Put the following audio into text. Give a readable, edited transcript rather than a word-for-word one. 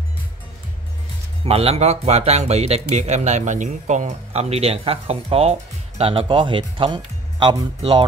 Mạnh lắm các bác. Và trang bị đặc biệt em này mà những con âm ly đèn khác không có là nó có hệ thống âm lo.